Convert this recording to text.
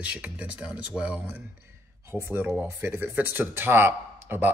This should condense down as well, and hopefully it'll all fit. If it fits to the top about